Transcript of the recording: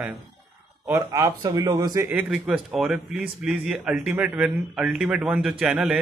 और आप सभी लोगों से एक रिक्वेस्ट और है, प्लीज़ प्लीज़ ये अल्टीमेट वन जो चैनल है।